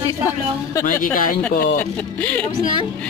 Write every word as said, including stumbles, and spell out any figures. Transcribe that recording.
May kikain po. Tapos na?